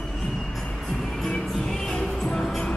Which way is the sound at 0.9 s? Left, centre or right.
Centre.